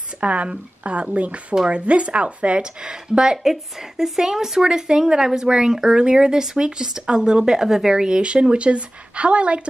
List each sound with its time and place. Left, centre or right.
0.2 s speech: right
3.4 s speech: centre; by 9.6 s right